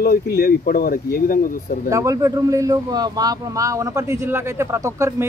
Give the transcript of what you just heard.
లేవు ఇప్పటి వరకు. ఏ విధంగా చూస్తారు? డబుల్ బెడ్రూమ్లు ఇల్లు మా వనపర్తి జిల్లాకైతే ప్రతి ఒక్కరికి.